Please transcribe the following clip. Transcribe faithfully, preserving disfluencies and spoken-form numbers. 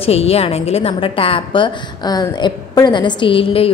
ചെയ്യുകയാണെങ്കിൽ നമ്മുടെ ടാപ്പ് എപ്പോഴും തന്നെ സ്റ്റീലിന്റെ.